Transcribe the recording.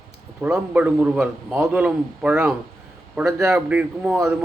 துளம்படுமுறுவல், மாதுளம் பழம் உடஞ்சா அப்படி இருக்குமோ அது.